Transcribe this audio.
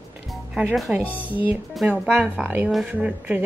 还是很稀，没有办法，因为是直接。